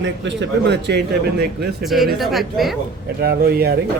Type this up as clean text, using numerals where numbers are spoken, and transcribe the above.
Necklace টাইপের, মানে chain টাইপের নেকলেস, এটা চেইনটা থাকবে। এটা আরো ইয়ারিং।